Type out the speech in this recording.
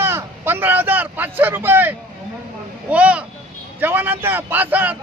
15,500 रुपये व जवानांना 5.